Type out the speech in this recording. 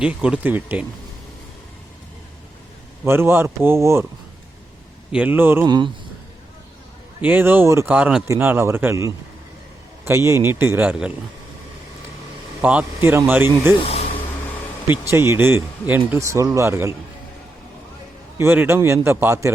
கொடுத்து விட்டேன். வருவார் போவோர் எல்லோரும் ஏதோ ஒரு காரணத்தினால் அவர்கள் கையை நீட்டுகிறார்கள். பாத்திரம் அறிந்து பிச்சையிடு என்று சொல்வார்கள். இவரிடம் எந்த பாத்திரம்?